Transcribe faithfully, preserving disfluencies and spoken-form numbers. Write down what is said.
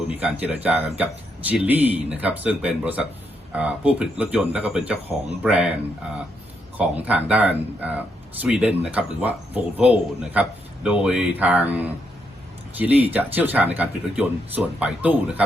มีการเจรจากันกับจิลลี่นะครับซึ่งเป็นบริษัทอ่าผู้ผลิตรถยนต์และก็เป็นเจ้าของแบรนด์อาของทางด้านอ่าสวีเดนนะครับหรือว่า Volvo นะครับโดยทาง จิลลี่จะเชี่ยวชาญในการผลิตรถยนต์ส่วนไปตู้นะครับ